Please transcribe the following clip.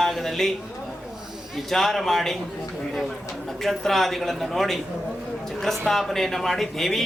ಭಾಗದಲ್ಲಿ ವಿಚಾರ ಮಾಡಿ ಒಂದು ನಕ್ಷತ್ರಾದಿಗಳನ್ನು ನೋಡಿ ಚಕ್ರಸ್ಥಾಪನೆಯನ್ನು ಮಾಡಿ ದೇವಿ.